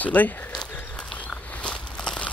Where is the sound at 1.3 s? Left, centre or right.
Left.